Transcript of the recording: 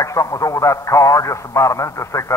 Something was over that car just about a minute. Just take that.